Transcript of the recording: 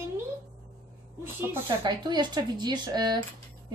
Musisz. Poczekaj, tu jeszcze widzisz,